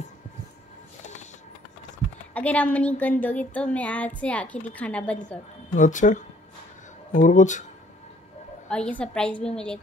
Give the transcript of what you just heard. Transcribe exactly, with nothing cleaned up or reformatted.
अगर आप money gun दोगे तो मैं आज से आके दिखाना बंद कर दूँ। अच्छा, और कुछ? और ये सरप्राइज भी मिलेगा।